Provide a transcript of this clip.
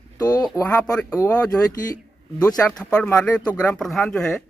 तो वहाँ पर वह जो है कि 2-4 थप्पड़ मारे तो ग्राम प्रधान जो है।